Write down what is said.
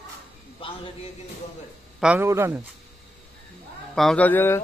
500 ଟିକେ କେମିତି କଣ କରିବେ? 500 କୋଉଠୁ ଆଣିବେ? 500 ଆଜିକାଲି।